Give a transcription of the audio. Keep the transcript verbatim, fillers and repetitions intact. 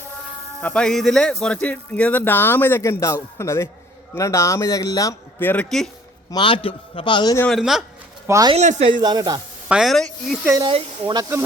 അപ്പോൾ ഇതിൽ കുറച്ച് ഇങ്ങനത്തെ ഡാമേജ് ഒക്കെ ഉണ്ടാവും, കണ്ടത്? ഇങ്ങനെ ഡാമേജ് എല്ലാം പെറുക്കി മാറ്റും. അപ്പോൾ അത് ഞാൻ വരുന്ന ഫൈനൽ സ്റ്റേജ് ഇതാണ് കേട്ടോ. പയറ് ഈ സ്റ്റൈലായി ഉണക്കുന്ന.